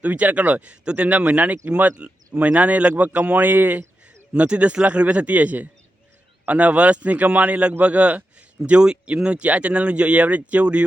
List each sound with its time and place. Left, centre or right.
0.0 s speech: right